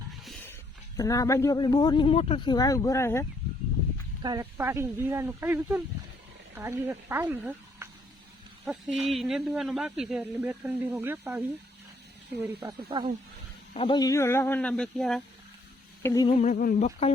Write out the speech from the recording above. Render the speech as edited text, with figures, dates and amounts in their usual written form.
અને આ બાજુ આપણે બોરની મોટરથી વાયુ ભરાય છે. કાલે એક પારી જીરાનું કાઢ્યું હતું ને, આજે એક પાવું છે. પછી નેદવાનું બાકી છે, એટલે 2-3 દીનો ગેપ આવીએ, પછી વળી પાછું પાછું. આ બાજુ જો લહણના બે ક્યારા કે દીનું હમણાં પણ બકાલ.